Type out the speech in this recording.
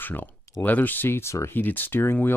Leather seats or a heated steering wheel.